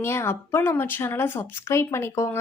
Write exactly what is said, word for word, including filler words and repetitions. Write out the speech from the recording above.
அப்போ நம்ம சேனலை சப்ஸ்கிரைப் பண்ணிக்கோங்க.